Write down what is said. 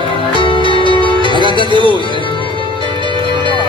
La cantate voi, eh?